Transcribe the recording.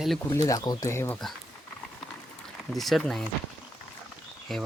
कुर्ले दाखवतो, हे बघा, दिसत नाहीत. हे.